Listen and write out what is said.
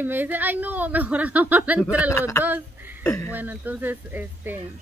Y me dice, ay no, mejor hagámoslo entre los dos. Bueno, entonces,